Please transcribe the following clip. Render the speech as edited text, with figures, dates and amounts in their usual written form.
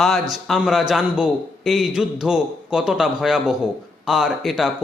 আজ আমরা জানব এই যুদ্ধ কতটা ভয়াবহ আর এটা।